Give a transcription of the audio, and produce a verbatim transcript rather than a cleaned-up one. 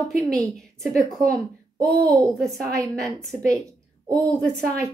Helping me to become all that I am meant to be, all that I